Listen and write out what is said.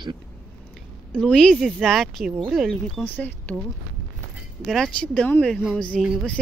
Luiz Isaac, olha, ele me consertou. Gratidão, meu irmãozinho. Você